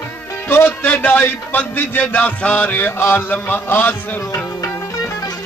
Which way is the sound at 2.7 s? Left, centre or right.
Left.